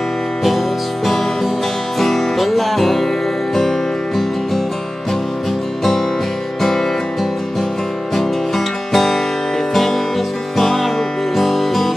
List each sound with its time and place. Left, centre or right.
1.0 s music: centre
6.6 s music: centre
8.1 s music: centre
10.6 s music: centre